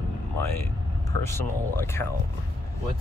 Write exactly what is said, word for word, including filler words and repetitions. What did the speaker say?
My personal account. What's